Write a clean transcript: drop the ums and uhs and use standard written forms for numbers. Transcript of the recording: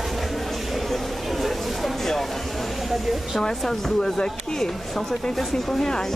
Então essas duas aqui são R$ 75.